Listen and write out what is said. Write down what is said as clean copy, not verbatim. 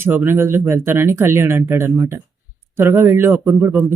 శోభన గదిలోకి వెళ్తానని కళ్యాణ్ అంటాడనమాట. త్వరగా వెళ్ళు, అప్పును కూడా.